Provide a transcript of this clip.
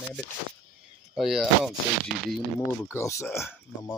Nabbit. Oh yeah, I don't say GD anymore because my mom.